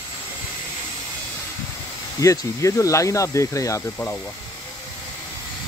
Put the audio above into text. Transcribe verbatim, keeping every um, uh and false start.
ये चीज़, ये जो लाइन आप देख रहे हैं यहाँ पे पड़ा हुआ।